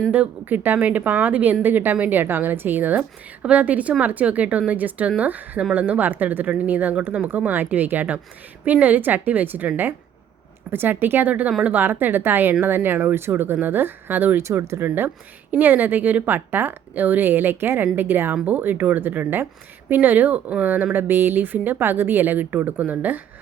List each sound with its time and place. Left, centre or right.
0.1 s speech: right
10.7 s speech: right
14.3 s speech: right